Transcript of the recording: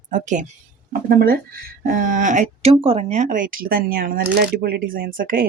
Okay, അപ്പോൾ നമ്മൾ ഏറ്റവും കുറഞ്ഞ റേറ്റിൽ തന്നെയാണ് നല്ല അടിപൊളി ഡിസൈൻസൊക്കെ.